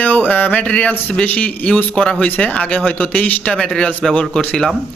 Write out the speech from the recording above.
Materials বেশি use করা হয়েছে, আগে হয়তো 23টা ম্যাটেরিয়ালস ব্যবহার করছিলাম।